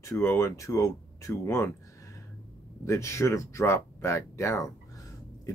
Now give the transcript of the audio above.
20 and 2021, that should have dropped back down. It